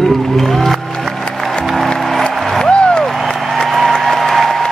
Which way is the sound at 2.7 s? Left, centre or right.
Left.